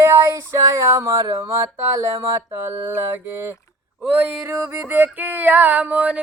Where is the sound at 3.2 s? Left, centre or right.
Right.